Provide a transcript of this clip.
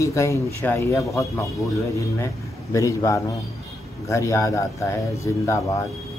कई इंशाइया बहुत मकबूल हुए, जिनमें ब्रिज बानो, घर याद आता है, जिंदाबाद।